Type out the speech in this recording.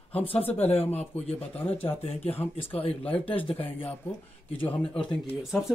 हम सबसे पहले हम आपको ये बताना चाहते हैं कि हम इसका एक लाइव टेस्ट दिखाएंगे आपको कि जो हमने अर्थिंग की है। सबसे।